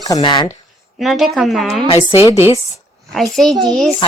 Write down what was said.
Command. Not a command. I say this. I say this.